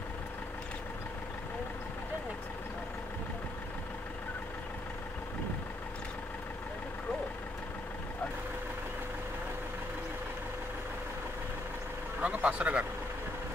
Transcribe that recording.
රංග පස්සට ගන්න.